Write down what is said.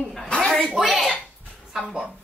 아이! 오예! 3번.